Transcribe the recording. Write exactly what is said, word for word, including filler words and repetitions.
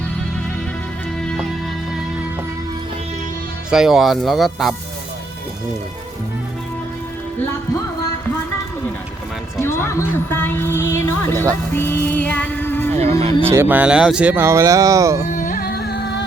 ไส้อ่อนแล้วก็ตับ หลับเพราะว่าเท่านั้น นี่น่าจะประมาณสอง โย สาม มือใส่นอนเสียน น่าจะประมาณ เชฟมาแล้วเชฟเอาไปแล้ว